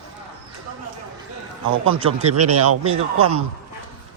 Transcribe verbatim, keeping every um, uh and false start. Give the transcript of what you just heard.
เอาความจมทิมไว้นี่เอามีแต่ความ